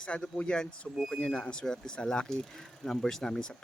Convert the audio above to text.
Interesado po dyan, subukan nyo na ang swerte sa lucky numbers namin sa